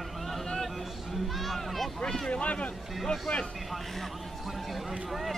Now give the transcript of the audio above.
Go, Chris, you're 11. Go, Chris.